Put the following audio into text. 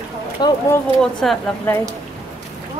Oh, more water, lovely.